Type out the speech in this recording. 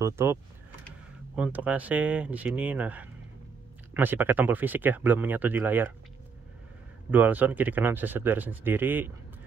Tutup. Untuk AC di sini, nah masih pakai tombol fisik ya, belum menyatu di layar. Dual zone kiri kanan bisa satu sendiri.